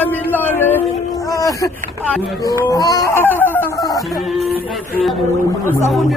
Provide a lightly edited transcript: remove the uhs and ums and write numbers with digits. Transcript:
Mi lọ́rẹ̀. Ọ̀sán mi.